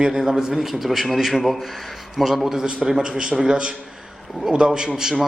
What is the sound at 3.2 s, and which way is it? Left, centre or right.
Mantra, centre.